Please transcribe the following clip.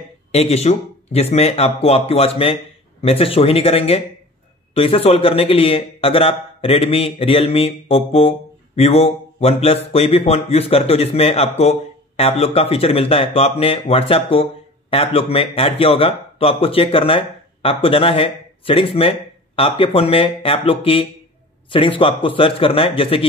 एक इशू जिसमें आपको आपकी वॉच में मैसेज शो ही नहीं करेंगे। तो इसे सॉल्व करने के लिए अगर आप Redmi, Realme, Oppo, Vivo, OnePlus कोई भी फोन यूज करते हो जिसमें आपको ऐप लॉक का फीचर मिलता है, तो आपने व्हाट्सएप को ऐप लॉक में ऐड किया होगा, तो आपको चेक करना है। आपको जाना है सेटिंग्स में, आपके फोन में ऐप लॉक की सेटिंग्स को आपको सर्च करना है, जैसे कि।